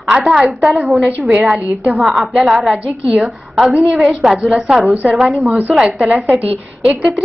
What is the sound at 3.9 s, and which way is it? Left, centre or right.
A woman's voice, centre.